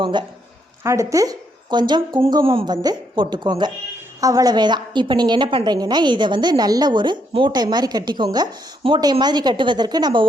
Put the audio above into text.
அடுத்து கொஞ்சம் குங்குமம் வந்து போட்டுக்கோங்க. அவ்வளவே தான். இப்போ நீங்கள் என்ன பண்ணுறீங்கன்னா இதை வந்து நல்ல ஒரு மூட்டை மாதிரி கட்டிக்கோங்க. மூட்டை மாதிரி கட்டுவதற்கு நம்ம